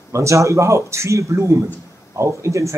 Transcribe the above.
Man sah überhaupt viel Blumen, auch in den